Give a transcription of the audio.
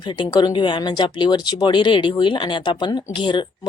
Fitting करून घेऊया, म्हणजे आपली वरची बॉडी रेडी होईल. आणि आता आपण घेर.